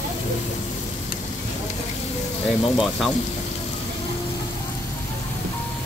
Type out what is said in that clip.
Đây món bò sống.